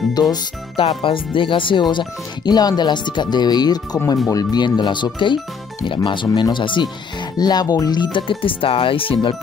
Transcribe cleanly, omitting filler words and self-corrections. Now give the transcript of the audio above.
Dos tapas de gaseosa y la banda elástica debe ir como envolviéndolas, ¿ok? Mira, más o menos así. La bolita que te estaba diciendo al